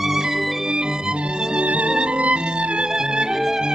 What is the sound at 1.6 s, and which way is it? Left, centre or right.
Music, right.